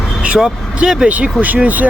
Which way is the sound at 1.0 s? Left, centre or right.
Right.